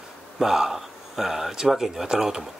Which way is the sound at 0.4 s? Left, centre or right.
Centre.